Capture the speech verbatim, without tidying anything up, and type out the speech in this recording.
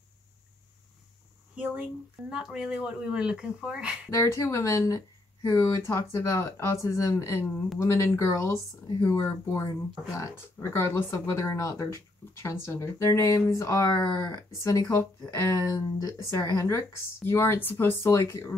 Healing, not really what we were looking for. There are two women who talked about autism in women and girls who were born that, regardless of whether or not they're transgender. Their names are Svenny Kopp and Sarah Hendricks. You aren't supposed to like